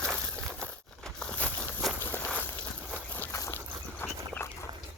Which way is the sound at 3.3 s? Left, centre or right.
Left.